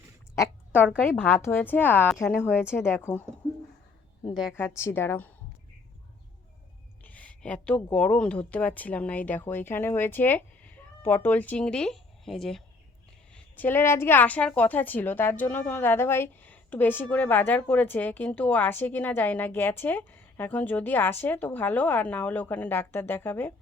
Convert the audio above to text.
এক তরকারি ভাত হয়েছে, আর এখানে হয়েছে দেখো, দেখাচ্ছি দাঁড়াও, এত গরম ধরতে পারছিলাম না। এই দেখো এখানে হয়েছে পটল চিংড়ি। এই যে ছেলের আজকে আসার কথা ছিল, তার জন্য তোমার দাদাভাই একটু বেশি করে বাজার করেছে, কিন্তু ও আসে কিনা যায় না, গেছে। এখন যদি আসে তো ভালো, আর না হলে ওখানে ডাক্তার দেখাবে।